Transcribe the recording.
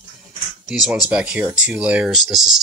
These ones back here are 2 layers. This is